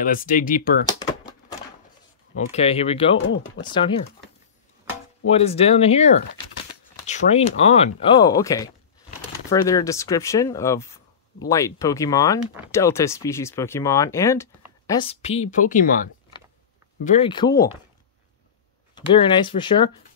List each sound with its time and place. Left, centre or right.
0.0 s speech: centre
2.5 s speech: centre
3.3 s speech: left
5.3 s speech: centre
18.9 s speech: centre